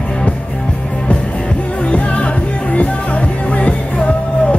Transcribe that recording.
Here we are, here we are, here we go.